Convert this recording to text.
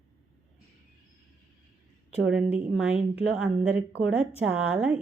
చూడండి, మా ఇంట్లో అందరికి కూడా చాలా.